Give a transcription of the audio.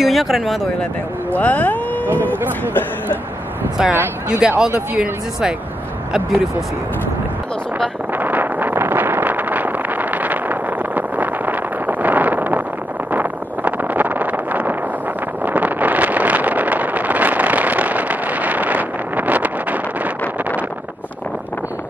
View-nya keren banget tuh lihat ya. Wow. Sarah, you get all the view and it's just like a beautiful view. Lo sumpah.